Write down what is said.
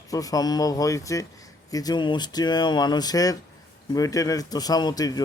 সম্ভব হয়েছে কিছু মুষ্টিমেয় মানুষের ব্রিটেনের তোষামোদির জন্য।